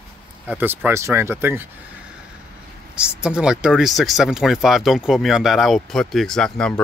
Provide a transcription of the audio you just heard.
At this price range, I think something like 36,725. Don't quote me on that. I will put the exact number.